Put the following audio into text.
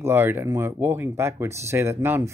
Load and were walking backwards to see that none